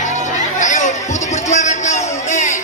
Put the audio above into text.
Ayo, butuh perjuangan kau, Dek.